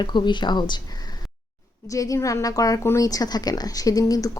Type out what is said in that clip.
খুবই সহজ। যেদিন রান্না করার কোনো ইচ্ছা থাকে না সেদিন কিন্তু।